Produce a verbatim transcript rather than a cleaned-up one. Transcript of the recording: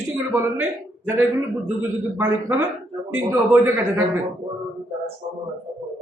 করে বলেন নাই যারা এগুলো যুগে যুগে মালিক হবে, কিন্তু অবৈধ কাজে থাকবে। বর্তমানে তারা স্বর্ণ ব্যবসা করে।